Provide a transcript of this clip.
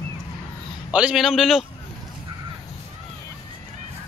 Olis minum dulu.